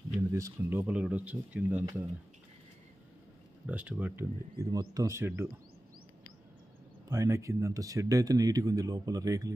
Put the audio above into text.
దీన్ని తీసుకుని లోపల చూడొచ్చు, కింద అంతా డస్ట్ పట్టింది. ఇది మొత్తం షెడ్, పైన కింద అంత షెడ్ అయితే నీట్గా ఉంది. లోపల రేకులు.